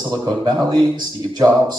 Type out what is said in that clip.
Silicon Valley, Steve Jobs.